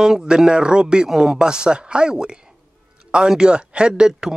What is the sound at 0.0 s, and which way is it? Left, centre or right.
Speech, centre.